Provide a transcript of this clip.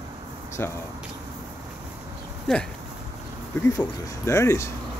So, yeah, looking forward to it. There it is.